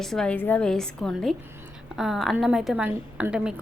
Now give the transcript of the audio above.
వైజ్గా వేసుకోండి. అన్నం అయితే అంటే మీకు.